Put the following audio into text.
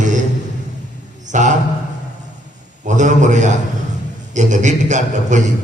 Sir, முதல் முறையா எங்க வீட்டுக்கார்ட்ட போய்.